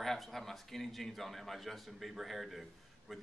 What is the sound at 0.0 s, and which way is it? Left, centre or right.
Speech, centre.